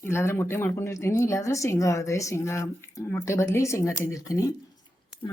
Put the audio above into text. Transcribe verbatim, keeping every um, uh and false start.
ಇಲ್ಲಾಂದರೆ ಮೊಟ್ಟೆ ಮಾಡ್ಕೊಂಡಿರ್ತೀನಿ, ಇಲ್ಲಾಂದರೆ ಶೇಂಗಾ ಅದೇ ಶೇಂಗಾ ಮೊಟ್ಟೆ ಬದಲಿ ಶೇಂಗಾ ತಿಂದಿರ್ತೀನಿ.